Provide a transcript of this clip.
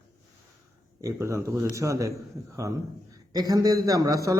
এই পর্যন্ত বুঝেছ? দেখ, এখন এখান থেকে যদি আমরা চলক।